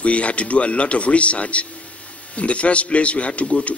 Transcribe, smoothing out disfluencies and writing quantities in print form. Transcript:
We had to do a lot of research. In the first place, we had to go to